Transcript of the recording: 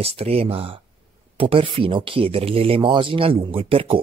Estrema. Può perfino chiedere l'elemosina lungo il percorso.